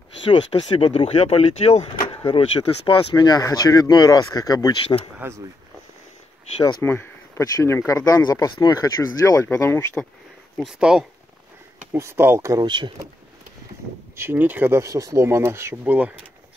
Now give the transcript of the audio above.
Все, спасибо, друг, я полетел. Короче, ты спас меня очередной раз, как обычно. Газуй. Сейчас мы починим кардан. Запасной хочу сделать, потому что устал. Устал, короче. Чинить, когда все сломано, чтобы было.